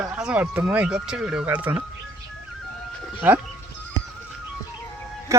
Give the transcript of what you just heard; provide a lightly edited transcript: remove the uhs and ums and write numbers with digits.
असं वाटतं मग गपचे व्हिडिओ काढतो ना. हा.